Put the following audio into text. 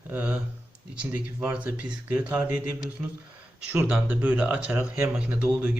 İçindeki varsa pislikleri tahliye edebiliyorsunuz. Şuradan da böyle açarak her makinede olduğu gibi.